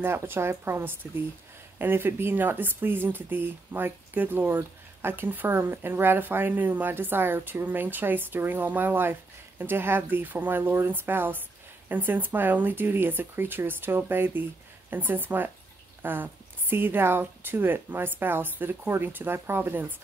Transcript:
That which I have promised to thee. And if it be not displeasing to thee, my good Lord, I confirm and ratify anew my desire to remain chaste during all my life, and to have thee for my Lord and spouse. And since my only duty as a creature is to obey thee, and since my see thou to it, my spouse, that according to thy providence,